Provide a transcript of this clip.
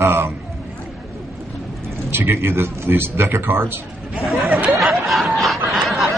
To get you these deck of cards.